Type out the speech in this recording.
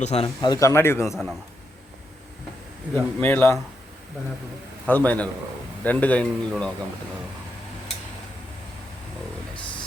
സാധനം അത് കണ്ണാടി വെക്കുന്ന സാധനമാണോ? മേള അതും ബൈനോക്കുലർ. രണ്ട് കണ്ണിലൂടെ നോക്കാൻ പറ്റുന്നത്. ഓ, നൈസ്.